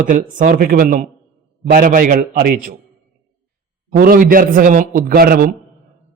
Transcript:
സമർപ്പിക്കുമെന്നും ഭാരവാഹികൾ അറിയിച്ചു. പൂർവ്വ വിദ്യാർത്ഥി സംഗമം ഉദ്ഘാടനവും.